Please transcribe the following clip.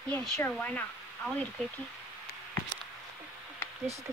Yeah, sure, why not? I'll eat a cookie. This is the